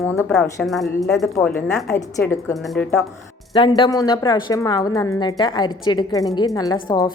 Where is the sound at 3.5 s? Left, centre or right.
Left.